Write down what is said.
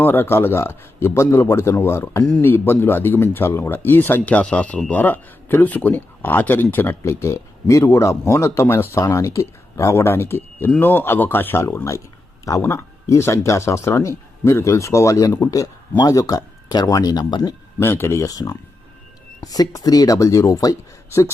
రకాలుగా ఇబ్బందులు పడుతున్న వారు అన్ని ఇబ్బందులు అధిగమించాలని కూడా ఈ సంఖ్యాశాస్త్రం ద్వారా తెలుసుకుని ఆచరించినట్లయితే మీరు కూడా మహోన్నతమైన స్థానానికి రావడానికి ఎన్నో అవకాశాలు ఉన్నాయి. కావున ఈ సంఖ్యాశాస్త్రాన్ని మీరు తెలుసుకోవాలి అనుకుంటే మా యొక్క చరవాణి నంబర్ని మేము తెలియజేస్తున్నాం. 63005 6.